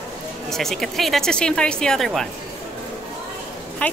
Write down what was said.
He says he could, hey, that's the same tire as the other one. Hi,